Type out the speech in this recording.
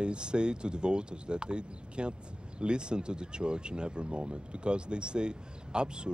Say to devotees that they can't listen to the church in every moment because they say absurd.